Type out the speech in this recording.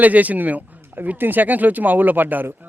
చేసింది మేము. With in సెకండ్స్లో వచ్చి మా ఊళ్ళో పడ్డారు.